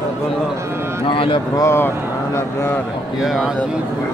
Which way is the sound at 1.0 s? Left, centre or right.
Left.